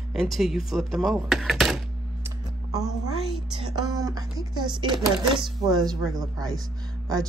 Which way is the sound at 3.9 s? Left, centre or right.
Centre.